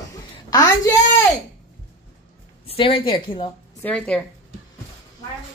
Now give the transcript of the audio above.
Anjay! Stay right there, Kilo. Stay right there.